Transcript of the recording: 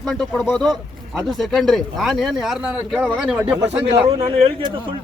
ಕೊಡ್ಬೋದು, ಅದು ಸೆಕೆಂಡ್ರಿ. ನಾನೇನು ಯಾರನ್ನ ಕೇಳುವಾಗ ನೀವು ಅಡ್ಡಿ ಪಡಿಸಂಗಿಲ್ಲ. ನಾನು ಹೇಳಿದ್ದೆ ಅಂತ ಸುಳ್ಳು.